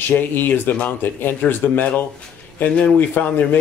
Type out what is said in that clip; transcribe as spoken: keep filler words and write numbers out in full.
J E is the amount that enters the metal. And then we found there may